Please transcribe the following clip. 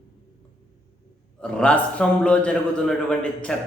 రాష్ట్రంలో జరుగుతున్నటువంటి చెత్త.